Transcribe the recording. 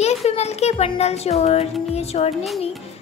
ये फीमेल के बंडल चोरनी चोरनी।